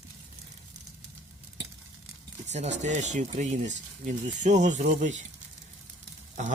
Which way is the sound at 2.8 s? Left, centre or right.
Right.